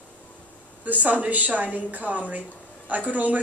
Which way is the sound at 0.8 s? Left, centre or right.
Right.